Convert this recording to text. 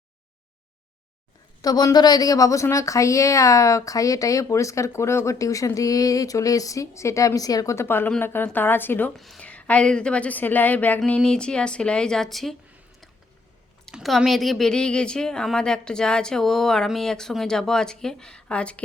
তো বন্ধুরা, এদিকে বাবুসোনা খাইয়ে খাইয়ে টাইয়ে পরিষ্কার করে ওকে টিউশন দিয়ে চলে এসেছি। সেটা আমি শেয়ার করতে পারলাম না, কারণ তাড়া ছিল। আর এদিকে দেখতে পাচ্ছি সেলাইয়ের ব্যাগ নিয়ে নিয়েছি আর সেলাই যাচ্ছি। তো আমি এদিকে বেরিয়ে গেছি, আমাদের একটা যা আছে ও আর আমি একসঙ্গে যাব আজকে।